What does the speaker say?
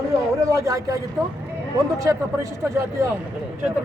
ಅವಿರೋಧವಾಗಿ ಆಯ್ಕೆಯಾಗಿತ್ತು. ಒಂದು ಕ್ಷೇತ್ರ ಪರಿಶಿಷ್ಟ ಜಾತಿಯ ಕ್ಷೇತ್ರ.